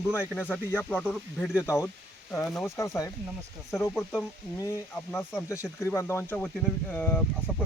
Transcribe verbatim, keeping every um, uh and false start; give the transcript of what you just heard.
ऐकण्यासाठी या प्लॉटवर भेट देत आहोत. अ, नमस्कार साहेब. नमस्कार. सर्वप्रथम मी आपणास आमच्या शेतकरी बांधवांच्या वतीने अ, असा प्रश्न.